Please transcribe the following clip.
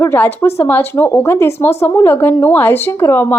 રાજપૂત સમાજનો 29મો સમૂહ લગ્નનું આયોજન કરવામાં.